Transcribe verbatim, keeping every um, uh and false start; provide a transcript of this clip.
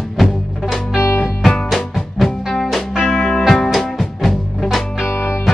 (no speech)